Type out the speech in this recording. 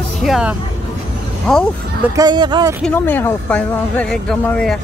Ja, hoofd, daar krijg je nog meer hoofdpijn van, zeg ik dan maar weer.